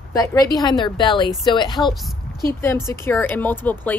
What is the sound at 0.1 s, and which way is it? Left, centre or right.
Speech, centre.